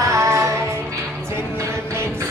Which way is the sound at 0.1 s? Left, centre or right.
Right.